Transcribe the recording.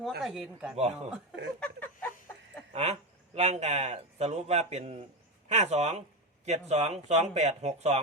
หัวก็เห็นกัน บอก เนาะ อ่ะล่างกะสรุปว่าเป็น52 72 28 62